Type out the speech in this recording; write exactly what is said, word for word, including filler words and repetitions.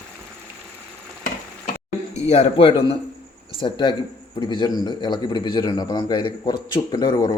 ഈ അരപ്പുമായിട്ടൊന്ന് സെറ്റാക്കി പിടിപ്പിച്ചിട്ടുണ്ട്, ഇളക്കി പിടിപ്പിച്ചിട്ടുണ്ട്. അപ്പോൾ നമുക്ക് അതിലേക്ക് കുറച്ച് ഉപ്പിന്റെ ഒരു കുറവ്.